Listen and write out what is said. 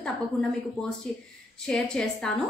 తప్పకుండా మీకు post share చేస్తాను.